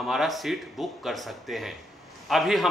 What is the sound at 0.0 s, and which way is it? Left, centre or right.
A man's voice, centre.